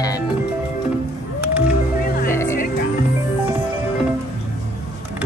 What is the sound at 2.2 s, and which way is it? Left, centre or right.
Music, centre.